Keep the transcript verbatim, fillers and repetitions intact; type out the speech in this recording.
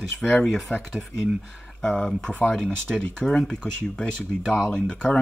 Is very effective in um, providing a steady current, because you basically dial in the current.